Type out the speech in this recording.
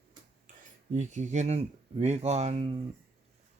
이 기계는 외관.